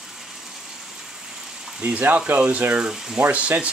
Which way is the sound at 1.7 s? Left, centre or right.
Right.